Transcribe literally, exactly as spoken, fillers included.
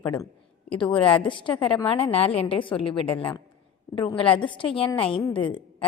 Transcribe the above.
இது ஒரு அதிர்ஷ்டகரமான நாள் என்றே சொல்லிவிடலாம். இன்று உங்கள் அதிர்ஷ்ட எண் ஐந்து.